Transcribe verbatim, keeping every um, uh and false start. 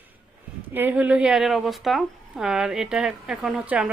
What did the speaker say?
এই হলো হেয়ারের অবস্থা। আর এটা এখন হচ্ছে আমরা।